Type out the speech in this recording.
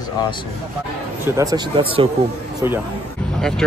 Is awesome. Shit, that's so cool. So yeah. After